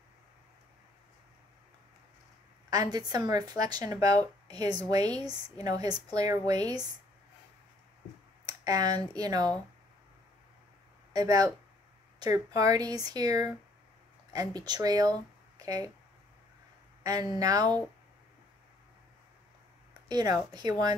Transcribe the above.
And did some reflection about his ways, you know, his player ways, and, you know, about third parties here and betrayal, okay? And now, you know, he wants